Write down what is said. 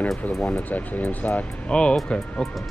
For the one that's actually in stock. Oh, okay, okay.